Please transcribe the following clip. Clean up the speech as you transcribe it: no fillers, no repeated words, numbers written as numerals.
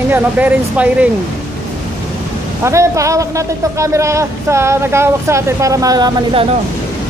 Inyo, no? Very inspiring. Okay, pahawak natin itong camera sa naghahawak sa atin para malaman nila, no?